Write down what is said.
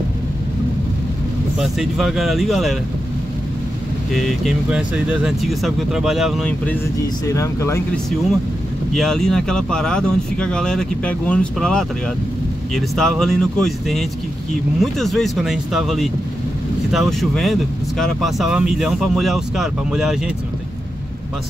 Eu passei devagar ali, galera, porque quem me conhece aí das antigas sabe que eu trabalhava numa empresa de cerâmica lá em Criciúma. E é ali naquela parada onde fica a galera que pega o ônibus pra lá, tá ligado? E eles estavam ali no coisa. E tem gente que muitas vezes quando a gente tava ali, que tava chovendo, os caras passavam milhão pra molhar os caras, pra molhar a gente, não tem?